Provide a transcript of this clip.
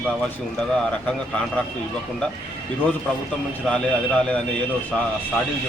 రావాల్సి ఉండగా ఆ రకంగా కాంట్రాక్టు ఇవ్వకుండా ఈరోజు ప్రభుత్వం నుంచి రాలేదు, అది రాలేదు అని ఏదో సాడీలు.